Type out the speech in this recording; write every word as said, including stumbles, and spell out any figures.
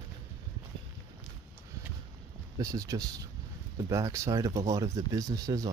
This is just the backside of a lot of the businesses.